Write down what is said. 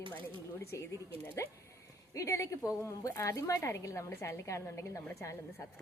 Include ചെയ്തിരിക്കുന്നത്. വീഡിയോയിലേക്ക് പോകും മുമ്പ് ആദ്യമായിട്ട് ആരെങ്കിലും നമ്മുടെ ചാനൽ കാണുന്നുണ്ടെങ്കിൽ നമ്മുടെ ചാനൽ ഒന്ന് സബ്സ്ക്രൈബ്.